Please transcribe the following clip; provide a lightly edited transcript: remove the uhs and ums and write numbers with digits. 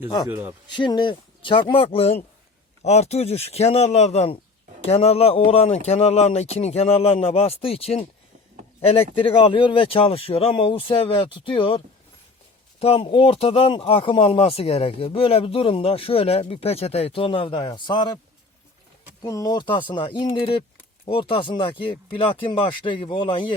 Gözüküyor abi. Şimdi çakmaklığın artı ucu şu kenarlardan, oranın kenarlarına, içinin kenarlarına bastığı için elektrik alıyor ve çalışıyor. Ama USB tutuyor. Tam ortadan akım alması gerekiyor. Böyle bir durumda şöyle bir peçeteyi tornavidaya sarıp bunun ortasına indirip ortasındaki platin başlığı gibi olan